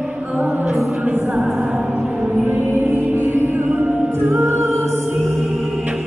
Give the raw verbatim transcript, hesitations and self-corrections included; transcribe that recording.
Oh, 'cause I need you to see.